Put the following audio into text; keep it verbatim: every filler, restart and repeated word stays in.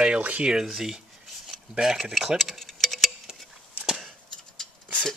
Rail here, the back of the clip. Fit.